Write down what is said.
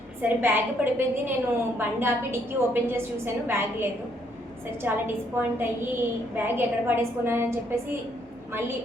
సరే బ్యాగ్ పడిపోయింది. నేను బండి ఆపి డిక్కీ ఓపెన్ చేసి చూశాను, బ్యాగ్ లేదు. సరే చాలా డిసప్పాయింట్ అయ్యి బ్యాగ్ ఎక్కడ పడేసుకున్నానని చెప్పేసి మళ్ళీ.